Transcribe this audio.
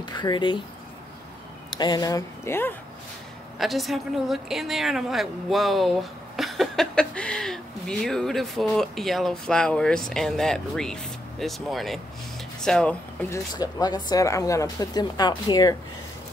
Pretty. And yeah, I just happened to look in there and I'm like, whoa. Beautiful yellow flowers and that wreath this morning. So I'm just, like I said, I'm gonna put them out here.